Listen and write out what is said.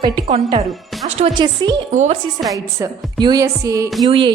పెట్టి కొంటారు. లాస్ట్ వచ్చేసి overseas rights, USA, UAE.